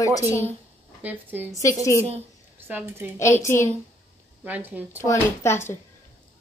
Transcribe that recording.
14, 15, 16, 17, 18, 19, 20. Faster.